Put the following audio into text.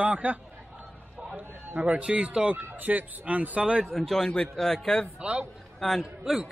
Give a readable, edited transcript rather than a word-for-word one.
Arca. I've got a cheese dog, chips and salad, and joined with Kev. Hello. And Luke.